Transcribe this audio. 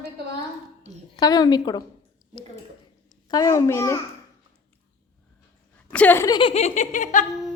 ಕಾವ್ಯ mummy ಕೊಡು. ಕಾವ್ಯ mummy ಎಲ್ಲಿ? ಸರಿ.